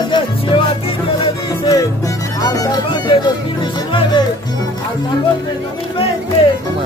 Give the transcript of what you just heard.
Chivaquillo le dice, al carbón de 2019, al carbón del 2020.